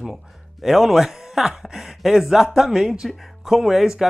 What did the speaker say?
É ou não é? É exatamente como é a escala.